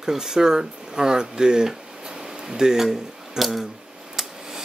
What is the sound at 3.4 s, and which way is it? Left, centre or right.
Speech, centre.